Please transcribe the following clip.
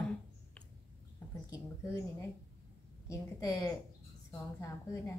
เพิ่นกินเมื่อคืนนี่เด้ กินก็แต่สองสามคืนนะ